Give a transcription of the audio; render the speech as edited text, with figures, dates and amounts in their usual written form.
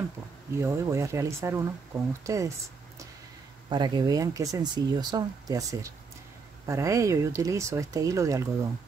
Y hoy voy a realizar uno con ustedes para que vean qué sencillos son de hacer. Para ello yo utilizo este hilo de algodón.